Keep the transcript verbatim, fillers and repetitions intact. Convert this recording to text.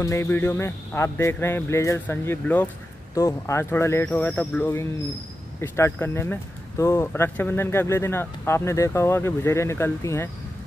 नई वीडियो में। आप देख रहे हैं ब्लेजर संजीव ब्लॉग्स। तो आज थोड़ा लेट हो गया था ब्लॉगिंग स्टार्ट करने में। तो रक्षाबंधन के अगले दिन आपने देखा होगा कि भुजरिया निकलती हैं।